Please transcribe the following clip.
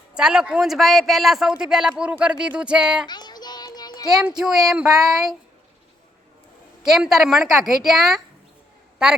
ચાલો, કુંજભાઈ પહેલા સૌથી પહેલા પૂરું કરી દીધું છે. કેમ થયું એમ ભાઈ? કેમ તારે મણકા ઘટ્યા? તારે?